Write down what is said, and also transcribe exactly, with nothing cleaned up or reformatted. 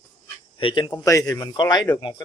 Thì trên công ty thì mình có lấy được một cái.